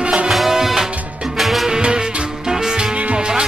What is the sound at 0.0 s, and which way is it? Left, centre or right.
Music, right.